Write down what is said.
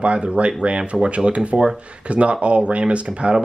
Buy the right RAM for what you're looking for, because not all RAM is compatible.